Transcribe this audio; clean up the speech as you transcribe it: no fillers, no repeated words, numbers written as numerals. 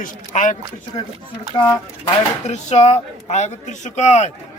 আয় 3100 3100 টাকা, আয় 3100, আয় 3100 কয়।